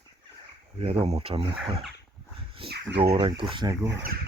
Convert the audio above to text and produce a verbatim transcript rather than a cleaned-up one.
Wiadomo czemu. Gołoręku w śniegu.